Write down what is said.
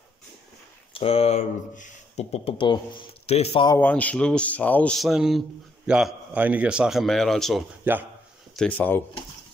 TV-Anschluss außen, ja, einige Sachen mehr, also ja, TV.